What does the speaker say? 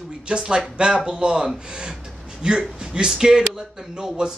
Just like Babylon. You're scared to let them know what's